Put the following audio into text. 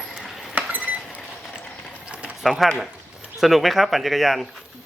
สัมภาษณ์หน่อยสนุกไหมครับ ปั่นจักรยาน